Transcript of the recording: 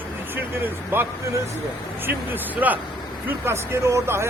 İçirdiniz, baktınız. Şimdi sıra Türk askeri orada.